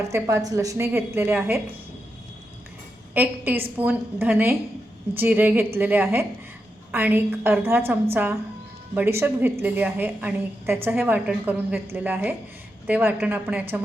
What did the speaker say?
ते 5 लसणी घेतलेले आहेत. 1 टीस्पून धने जिरे घेतलेले आहेत आणि अर्धा चमचा बडीशेप घेतलेली आहे आणि त्याचं हे वाटण करून घेतलेलं आहे. ते वाटण आपण याच्यामध्ये.